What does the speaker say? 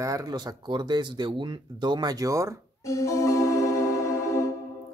Los acordes de un do mayor.